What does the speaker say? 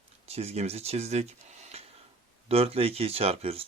Çizgimizi çizdik. 4 ile 2'yi çarpıyoruz.